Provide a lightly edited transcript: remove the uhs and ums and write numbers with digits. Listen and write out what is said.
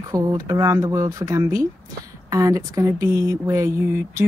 Called Around the World for Gumby, and it's going to be where you do